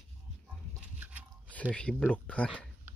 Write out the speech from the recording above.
Să fi blocat.